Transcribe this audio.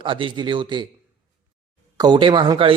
आदेश दिले होते. कवठे महांकाळ.